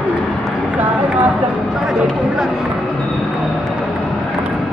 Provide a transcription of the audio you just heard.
Sa akin, 10 lang eh.